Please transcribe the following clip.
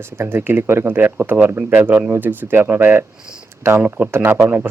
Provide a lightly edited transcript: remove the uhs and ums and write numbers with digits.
সেখান থেকে ক্লিক করে কিন্তু অ্যাড করতে পারবেন। ব্যাকগ্রাউন্ড মিউজিক যদি আপনারা ডাউনলোড করতে না পারেন, অবশ্যই।